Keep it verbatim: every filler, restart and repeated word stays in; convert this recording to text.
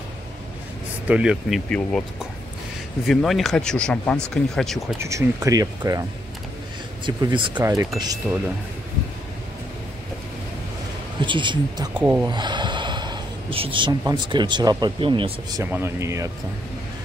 Сто лет не пил водку. Вино не хочу, шампанское не хочу. Хочу что-нибудь крепкое. Типа вискарика, что ли. Хочу что-нибудь такого. Что-то шампанское вчера попил, мне совсем оно не это.